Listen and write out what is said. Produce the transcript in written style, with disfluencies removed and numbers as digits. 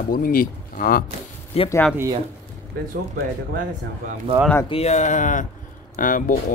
40.000. Đó. Tiếp theo thì bên shop về cho các bác cái sản phẩm đó là cái bộ.